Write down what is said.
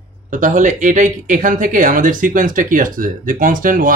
তো তাহলে এটাই, এখান থেকে আমাদের সিকোয়েন্সটা কি আসছে যে কনস্ট্যান্ট।